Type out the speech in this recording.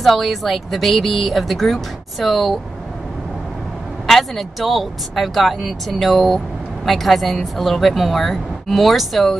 Always like the baby of the group. So as an adult, I've gotten to know my cousins a little bit more, more so.